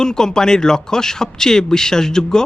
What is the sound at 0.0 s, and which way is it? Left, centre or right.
Speech, centre.